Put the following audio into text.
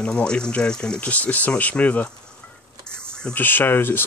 I'm not even joking. It's so much smoother. It just shows it's